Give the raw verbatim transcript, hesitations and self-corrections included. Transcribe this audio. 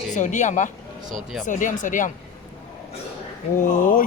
โซเดียมปะ โซเดียม โซเดียม โซเดียม โอ้ย